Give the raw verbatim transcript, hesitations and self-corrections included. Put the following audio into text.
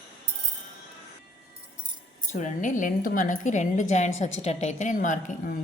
చూడండి, లెంత్ మనకి రెండు జాయింట్స్ వచ్చేటట్టు అయితే నేను మార్కింగ్.